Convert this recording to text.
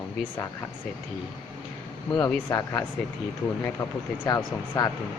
วิสาขเศรษฐี เมื่อวิสาขเศรษฐีทูลให้พระพุทธเจ้าทรงทราบถึง